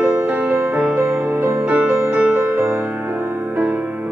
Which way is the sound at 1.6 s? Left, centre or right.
Right.